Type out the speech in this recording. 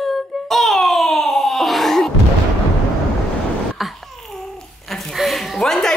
Oh! Okay. One day.